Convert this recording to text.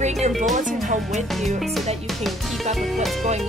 Bring your bulletin home with you so that you can keep up with what's going